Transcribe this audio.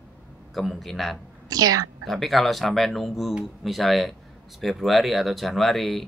Kemungkinan. Tapi kalau sampai nunggu misalnya Februari atau Januari.